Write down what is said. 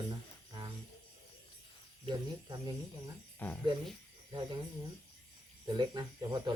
นะทาง เดือนนี้ทำอย่างนี้อย่างนั้น เดือนนี้เราอย่างนั้นอย่างนั้น ตัวเล็กนะเฉพาะตัว